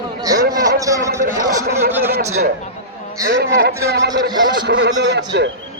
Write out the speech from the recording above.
এই মুহূর্তে আমাদের খেলা শুরু হতে যাচ্ছে। এই মুহূর্তে আমাদের খেলা শুরু হতে যাচ্ছে।